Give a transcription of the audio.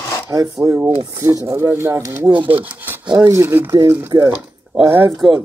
Hopefully it will fit. I don't know if it will, but I don't give a damn go. I have got